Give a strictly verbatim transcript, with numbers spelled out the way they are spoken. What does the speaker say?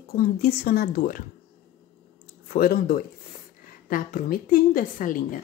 Condicionador. Foram dois. Tá prometendo essa linha.